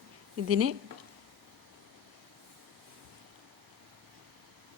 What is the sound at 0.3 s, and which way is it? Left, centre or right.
Speech, right.